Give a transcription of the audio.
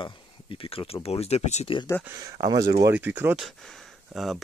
იფიქროთ, რომ ბორის დეფიციტი აქვს და ამაზე რო არ იფიქროთ.